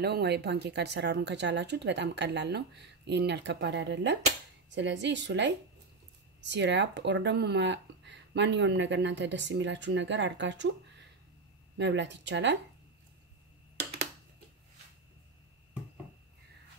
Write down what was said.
ወይ pancake አሰራሩን ከቻላችሁት በጣም ቀላል ነው። ይህን ያህል ከባድ አይደለም። ስለዚህ እሱ ላይ syrup or ደግሞ ማንኛውንም ነገር እናንተ ደስ የሚላችሁን ነገር አድርጋችሁ መብላት ይቻላል።